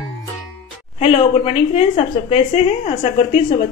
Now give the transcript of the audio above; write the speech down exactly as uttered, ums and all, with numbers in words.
Hello good morning friends, आप सब कैसे हैं? आशा करती हूँ सब।